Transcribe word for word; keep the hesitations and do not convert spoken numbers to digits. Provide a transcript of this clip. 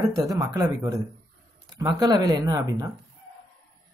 அடுத்தது மக்களவைக்கு வருது. மக்களவையில் என்ன அப்படின்னா